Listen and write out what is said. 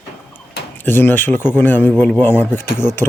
এই জন্য আসলে কখনোই আমি বলবো আমার ব্যক্তিগত।